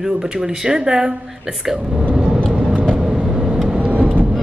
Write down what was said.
Do it, but you really should though. Let's go.